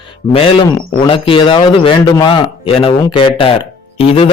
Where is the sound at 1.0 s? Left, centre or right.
Centre.